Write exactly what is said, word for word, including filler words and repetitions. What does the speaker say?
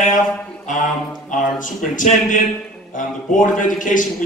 Um, our superintendent, um, the Board of Education. We